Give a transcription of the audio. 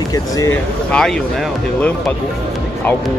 Quer dizer raio, né? O relâmpago, algo